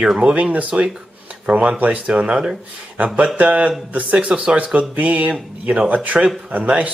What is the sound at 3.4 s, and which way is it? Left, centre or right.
Speech, right.